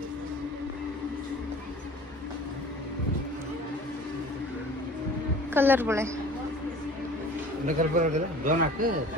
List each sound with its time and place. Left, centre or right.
5.5 s a woman's voice: centre
7.6 s speech: right